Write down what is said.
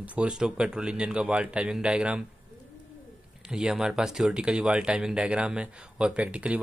4 stroke petrol engine का valve timing diagram. ये हमारे पास theoretically valve timing diagram है और प्रैक्टिकली।